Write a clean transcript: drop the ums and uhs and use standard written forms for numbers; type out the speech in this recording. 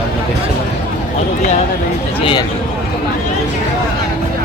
আমরা দেখছিলাম এই আর কি।